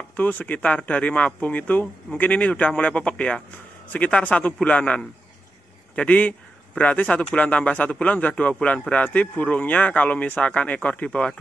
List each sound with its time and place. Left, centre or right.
0.1 s speech: left